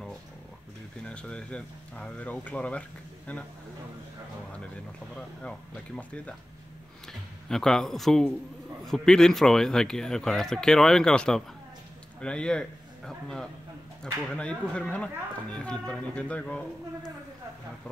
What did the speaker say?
Og okkur líður pínu eins og það sé að hafi verið óklárað verk hérna og þannig við náttúrulega bara, já, leggjum allt í þetta. En hvað, þú býrð inn frá, það ekki, eða hvað, ertu að keyra á æfingar alltaf? Nei, ég hérna, er búið að finna íbúð fyrir mig hérna, þannig ég flyt bara hérna í Grindavík og það er bara.